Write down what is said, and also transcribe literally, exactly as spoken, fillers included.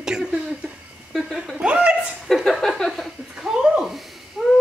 What? It's cold.